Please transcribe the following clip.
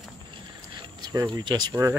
That's where we just were.